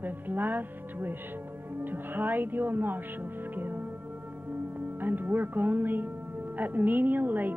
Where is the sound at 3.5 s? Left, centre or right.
Right.